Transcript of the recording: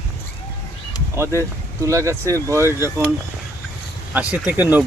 আমাদের তুলা গাছের বয়স যখন 80 থেকে 90।